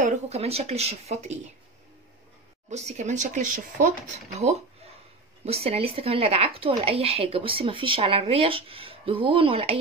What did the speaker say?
اوريكم كمان شكل الشفاط إيه. بصي كمان شكل الشفاط اهو. بصي أنا لسه كمان لا دعكته ولا اي حاجة. بصي مفيش على الريش دهون ولا اي.